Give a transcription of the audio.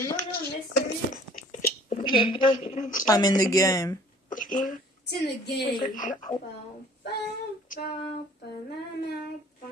No, mystery. I'm in the game. It's in the game.